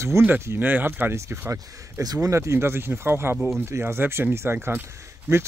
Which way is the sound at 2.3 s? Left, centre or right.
Right.